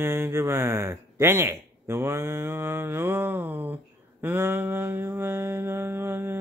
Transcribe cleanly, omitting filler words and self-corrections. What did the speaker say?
Danny. The one.